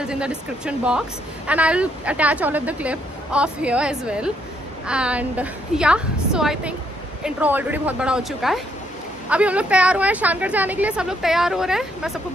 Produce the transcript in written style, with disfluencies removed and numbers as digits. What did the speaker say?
In the description box and I'll attach all of the clip of here as well. And yeah, so I think intro already बहुत बड़ा हो चुका है। अभी हम लोग तैयार हुए हैं शानगढ़ जाने के लिए, सब लोग तैयार हो रहे हैं। मैं सबको।